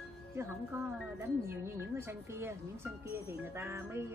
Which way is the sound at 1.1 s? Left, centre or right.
Centre.